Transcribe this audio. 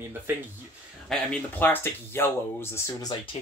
I mean, the plastic yellows as soon as I take